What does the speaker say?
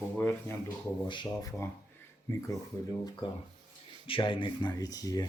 Поверхня, духова шафа, мікрохвильовка, чайник навіть є.